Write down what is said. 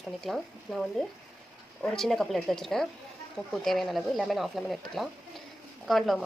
பண்ணிக்கலாம். நான் வந்து ஒரு சின்ன கப்பில் எடுத்து வச்சுருக்கேன். உப்பு தேவையான அளவு, lemon of lemon எடுத்துக்கலாம். கார்ன்ஃப்ளவர்.